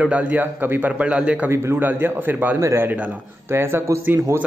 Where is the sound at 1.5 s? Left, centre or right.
Right.